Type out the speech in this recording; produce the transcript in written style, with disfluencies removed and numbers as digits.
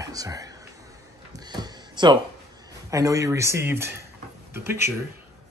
Sorry. So, I know you received the picture.